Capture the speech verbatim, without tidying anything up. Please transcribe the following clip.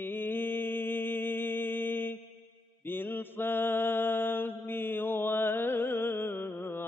بالفهم.